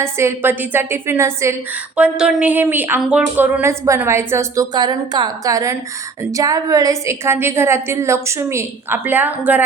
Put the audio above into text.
असेल, पतीचा टिफिन असेल, पण तो नेहमी आंघोळ करूनच बनवायचा असतो. कारण का? कारण ज्या वेळेस एखादी घरातील लक्ष्मी आपल्या घरात.